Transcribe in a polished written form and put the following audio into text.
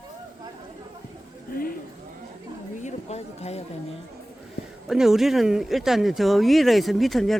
위로까지 가야 되네. 언니 우리는 일단 저 위로 해서 밑으로 내려.